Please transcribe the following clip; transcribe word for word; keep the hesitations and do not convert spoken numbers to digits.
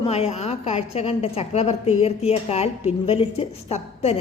ആ കാഴ്ച കണ്ട ചക്രവർത്തി ഉയർത്തിയ കാൽ പിൻവലിച്ച് സ്തബ്ധനായി.